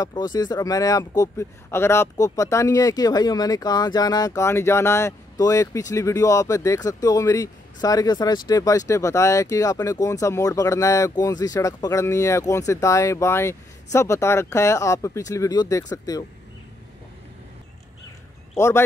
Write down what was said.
Process. मैंने आपको, अगर आपको पता नहीं है कि भाई मैंने कहाँ जाना है कहाँ नहीं जाना है, तो एक पिछली वीडियो आप देख सकते हो, मेरी सारे के सारे step by step बताया है कि आपने कौन सा मोड़ पकड़ना है, कौन सी सड़क पकड़नी है, कौन से दाएं बाएं, सब बता रखा है, आप पिछली वीडियो देख सकते हो। और भाई।